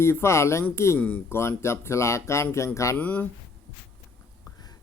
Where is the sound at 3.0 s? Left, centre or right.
Centre.